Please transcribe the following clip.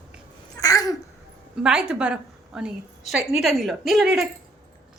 ಆಯ್ತು, ಬರೋ ಅವನಿಗೆ. ಸ್ಟ್ರೈಟ್ ನೀಟಾಗಿ ನಿಲ್ಲು, ನಿಲ್ಲು ನೀಟಾಗಿ.